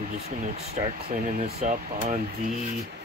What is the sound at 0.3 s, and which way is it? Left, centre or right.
Speech, right.